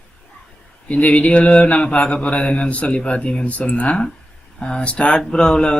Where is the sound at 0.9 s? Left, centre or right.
Left.